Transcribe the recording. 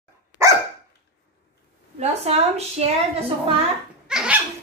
Blossom, share the sofa.